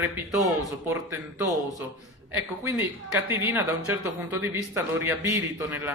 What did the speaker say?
Strepitoso, portentoso. Ecco, quindi Catilina da un certo punto di vista lo riabilito nella